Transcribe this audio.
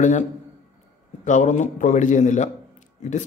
ഇവിടെ ഞാൻ കവറൊന്നും പ്രൊവൈഡ് ചെയ്യുന്നില്ല. It is.